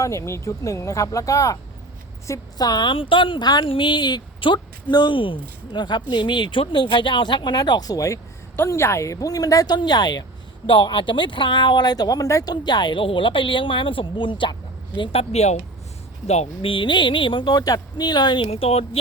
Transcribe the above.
เนี่ยมีชุดหนึ่งนะครับ แล้วก็ 13 ต้นพันธุ์มีอีกชุดหนึ่งนะครับ นี่มีอีกชุดหนึ่งใครจะเอาทักมานะดอกสวย ต้นใหญ่พวกนี้มันได้ต้นใหญ่อะดอกอาจจะไม่พราวอะไรแต่ว่ามันได้ต้นใหญ่โอ้โหแล้วไปเลี้ยงไม้มันสมบูรณ์จัดเลี้ยงแป๊บเดียว ดอกดีนี่บางโตจัดนี่เลยนี่บางโต